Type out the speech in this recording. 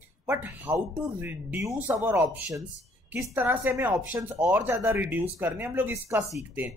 But how to reduce our options, किस तरह से हमें ऑप्शंस और ज्यादा रिड्यूस करने, हम लोग इसका सीखते हैं।